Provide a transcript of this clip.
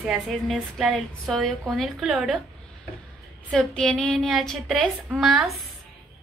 Se hace es mezclar el sodio con el cloro, se obtiene NH3 más.